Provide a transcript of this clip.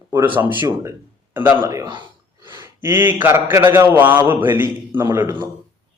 ഒരു സംശയമുണ്ട്. എന്താണെന്നറിയോ? ഈ കർക്കിടക വാവ് ബലി നമ്മളിടുന്നു.